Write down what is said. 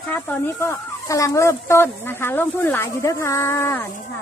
ค่ะตอนนี้ก็กำลังเริ่มต้นนะคะ ลงทุนหลายอยู่เด้อค่ะนี่ค่ะ